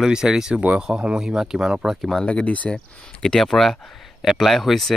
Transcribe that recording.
বিচাৰিছোঁ বয়সৰ সময়সীমা কিমানৰ পৰা কিমানলৈকে দিছে, কেতিয়াৰ পৰা এপ্লাই হৈছে।